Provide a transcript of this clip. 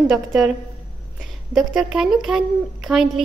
Doctor. Doctor, can you kindly